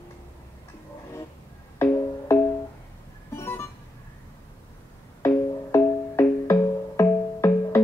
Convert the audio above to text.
(no speech)